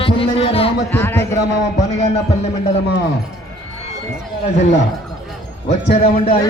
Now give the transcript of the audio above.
పుల్లయ్య రామతీర్థ గ్రామం, బనగానపల్లి మండలము, నంద్యాల జిల్లా. వచ్చే రౌండ్.